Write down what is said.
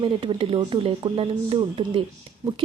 లోటు లేకుండా నుండి ఉంటుంది. ముఖ్య.